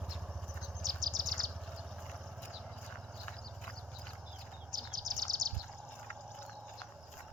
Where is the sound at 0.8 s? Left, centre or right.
Right.